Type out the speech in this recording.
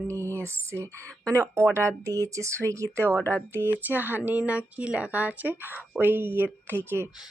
নিয়ে এসছে, মানে অর্ডার দিয়েছে, সুইগিতে অর্ডার দিয়েছে, হানি না কি লেখা আছে ওই ইয়ের থেকে।